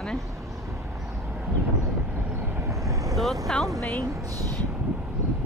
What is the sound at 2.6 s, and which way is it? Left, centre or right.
Vehicle, right.